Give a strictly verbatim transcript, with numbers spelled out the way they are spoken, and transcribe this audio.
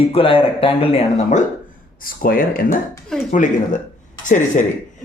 Equal ആയ റെക്ടാങ്കിളിനെയാണ് നമ്മൾ square എന്ന് വിളിക്കുന്നത്. ശരി ശരി.